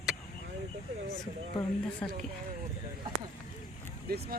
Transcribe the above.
Super ఉంది అసలుకి.